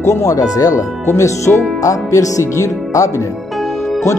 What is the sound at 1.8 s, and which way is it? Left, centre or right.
Speech, left.